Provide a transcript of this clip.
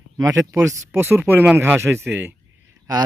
মাঠে প্রচুর পরিমাণ ঘাস হয়েছে। আর।